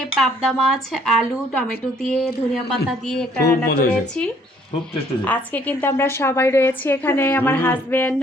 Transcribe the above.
পাবদা মাছ, আলু, টমেটো দিয়ে, ধনিয়া পাতা দিয়ে একটা রান্না করেছি। খুব টেস্ট হয়েছে। আজকে কিন্তু আমরা সবাই রয়েছি এখানে, আমার হাজবেন্ড।